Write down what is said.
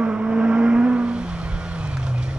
(no speech)